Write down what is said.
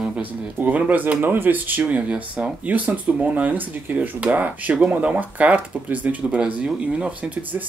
Brasileiro. O governo brasileiro não investiu em aviação e o Santos Dumont, na ânsia de querer ajudar, chegou a mandar uma carta para o presidente do Brasil em 1917.